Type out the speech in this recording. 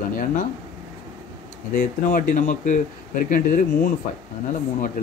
ஏன்னா இதை எத்தனை வாட்டி நமக்கு பெருக்க வேண்டியது இருக்கு? 3 5. அதனால் 3 வாட்டி.